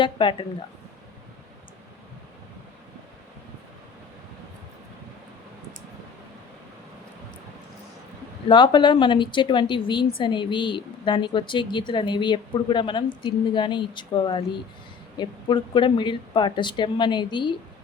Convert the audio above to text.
ప్యాటర్న్గా. లోపల మనం ఇచ్చేటువంటి వీన్స్ అనేవి, దానికి వచ్చే గీతలు అనేవి ఎప్పుడు కూడా మనం తిన్నుగానే ఇచ్చుకోవాలి. ఎప్పుడు కూడా middle part stem అనేది.